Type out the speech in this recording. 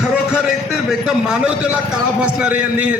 खरोखर एकदम मानवतेला काळा फासणारे यांनी हे.